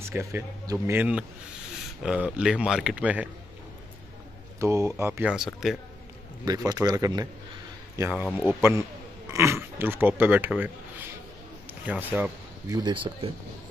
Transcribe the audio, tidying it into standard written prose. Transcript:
Cafe जो main Leh market में है, तो आप यहाँ आ सकते हैं ब्रेकफास्ट वगैरह करने। यहाँ हम ओपन रूफटॉप पे बैठे हुए हैं, यहाँ से आप व्यू देख सकते हैं।